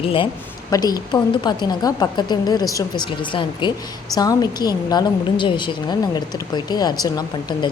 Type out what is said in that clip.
இல்லை. பட் இப்போ வந்து பார்த்தீங்கன்னாக்கா பக்கத்துல வந்து ரெஸ்ட் ரூம் ஃபெசிலிட்டிஸ்லாம் இருக்குது. சாமிக்கு எங்களால் முடிஞ்ச விஷயங்களை நாங்கள் எடுத்துகிட்டு போயிட்டு அர்ச்சனைலாம் பண்ணிட்டு வந்தாச்சு.